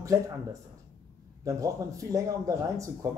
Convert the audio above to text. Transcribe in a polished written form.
Komplett anders sind. Dann braucht man viel länger, um da reinzukommen.